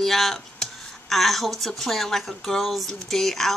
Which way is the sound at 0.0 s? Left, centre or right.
Centre.